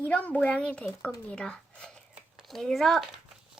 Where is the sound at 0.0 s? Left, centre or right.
Left.